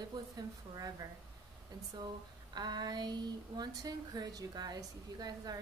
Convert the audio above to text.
Live with Him forever. And so I want to encourage you guys, if you guys are